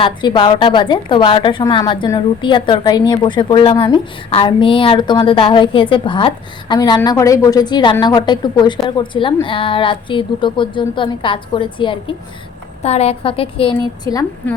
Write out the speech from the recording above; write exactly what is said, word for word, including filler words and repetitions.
রাত্রি বারোটা বাজে, তো বারোটার সময় আমার জন্য রুটি আর তরকারি নিয়ে বসে পড়লাম আমি। আর মেয়ে আর তোমাদের দাদাভাই খেয়েছে ভাত। আমি রান্নাঘরেই বসেছি, রান্নাঘরটা একটু পরিষ্কার করছিলাম। রাত্রি দুটো পর্যন্ত আমি কাজ করেছি আর কি, তার এক ফাঁকে খেয়ে নিচ্ছিলাম।